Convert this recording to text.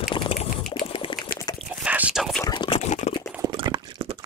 Fast tongue fluttering.